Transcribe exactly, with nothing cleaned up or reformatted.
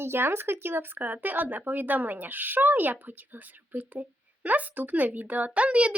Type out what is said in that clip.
Я вам хотіла б сказати одне повідомлення, що я б хотіла зробити наступне відео, там, де я.